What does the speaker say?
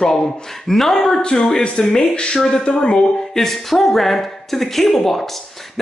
Problem. Number two is to make sure that the remote is programmed to the cable box.